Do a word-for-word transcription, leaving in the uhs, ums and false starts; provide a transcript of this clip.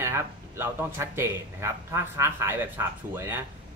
นะครับเราต้องชัดเจนนะครับ ถ้าค้าขายแบบฉาบฉวยนะ